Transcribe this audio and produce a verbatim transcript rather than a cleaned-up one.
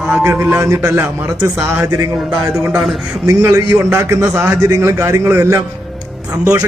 ആഗ്രഹമില്ലാഞ്ഞിട്ടല്ല, മറിച്ച് സാഹചര്യങ്ങൾ ഉണ്ടായതുകൊണ്ടാണ്. നിങ്ങൾ ഈ ഉണ്ടാക്കുന്ന സാഹചര്യങ്ങളും കാര്യങ്ങളും എല്ലാം സന്തോഷം.